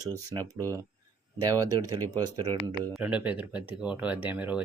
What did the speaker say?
చూసినప్పుడు దేవాదుడు తెలియపరుస్తున్నాడు. రెండో పేతురు పత్రిక 1వ అధ్యాయం 20.